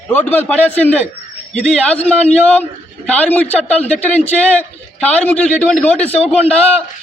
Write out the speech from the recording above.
Road మీద పడేసింది. ఇది యాజమాన్యం కార్మిక చట్టాలు ధిక్కరించి కార్మికులకు ఎటువంటి నోటీస్ ఇవ్వకుండా.